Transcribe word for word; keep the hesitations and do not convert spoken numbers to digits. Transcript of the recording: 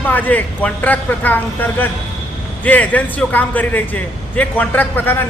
આજે કોન્ટ્રાક્ટ પ્રથા અંતર્ગત જે એજન્સીઓ કામ કરી રહી છે, જે કોન્ટ્રાક્ટ પ્રથાના.